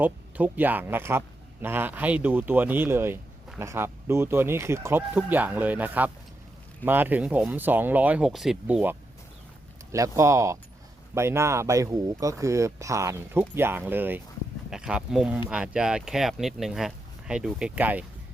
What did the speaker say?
รบทุกอย่างนะครับนะฮะให้ดูตัวนี้เลยนะครับ ดูตัวนี้คือครบทุกอย่างเลยนะครับ มาถึงผม 260 บวก แล้วก็ ใบหน้าใบหูก็คือผ่านทุกอย่างเลยนะครับ มุมอาจจะแคบนิดนึงฮะให้ดูใกล้ๆ